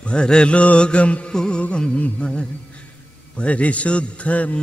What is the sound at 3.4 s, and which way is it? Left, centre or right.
A man's voice, left.